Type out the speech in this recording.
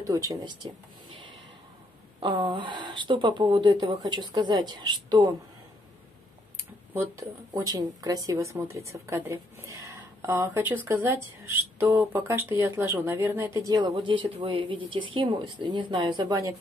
Сосредоточенности. Что по поводу этого хочу сказать, что вот очень красиво смотрится в кадре. Хочу сказать, что пока что я отложу. Наверное, это дело, вот здесь вот вы видите схему, не знаю, забанят.